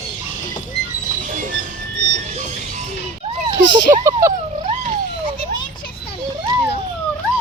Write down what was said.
అది నేను చేస్తాను.